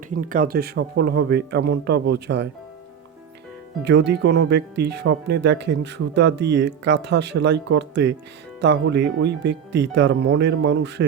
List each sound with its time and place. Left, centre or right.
0.2 s speech: right
3.8 s speech: right